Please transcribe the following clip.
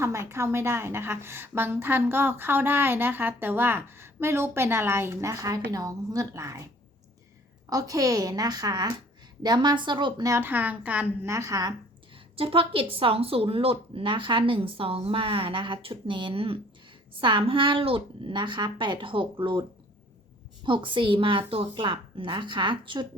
ทำไมเข้าไม่ได้นะคะ บางท่านก็เข้าได้นะคะ แต่ว่าไม่รู้เป็นอะไรนะคะ พี่น้องเงือดหลาย โอเคนะคะ เดี๋ยวมาสรุปแนวทางกันนะคะ เฉพาะกิจ 20 หลุดนะคะ 12 มานะคะ ชุดเน้น 35 หลุดนะคะ 86 หลุด 64 มาตัวกลับนะคะ ชุด